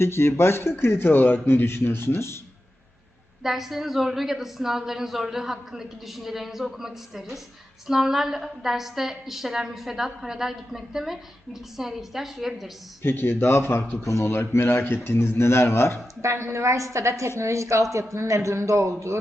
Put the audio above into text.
Peki başka kriter olarak ne düşünürsünüz? Derslerin zorluğu ya da sınavların zorluğu hakkındaki düşüncelerinizi okumak isteriz. Sınavlarla derste işlenen müfredat paralel gitmekte mi? Bilgisayara ihtiyaç duyabiliriz. Peki daha farklı konu olarak merak ettiğiniz neler var? Ben üniversitede teknolojik altyapının ne durumda olduğu,